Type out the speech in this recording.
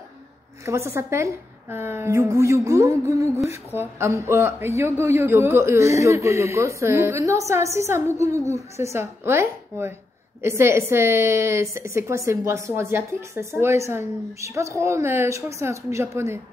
Comment ça s'appelle? Yugu Yugu? Mugu Mugu, je crois. Yogo Yogo. Yogo Yogo, Yogo, c'est... Non, ça, si, c'est un Mugu Mugu, c'est ça. Ouais? Ouais. Et c'est quoi? C'est une boisson asiatique, c'est ça? Ouais, je sais pas trop, mais je crois que c'est un truc japonais.